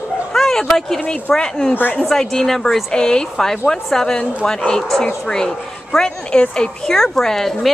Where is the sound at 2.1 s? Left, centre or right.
Centre.